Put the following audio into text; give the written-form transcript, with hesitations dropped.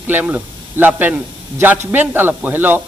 Klemlo. Lapen judgment ta lapu helo.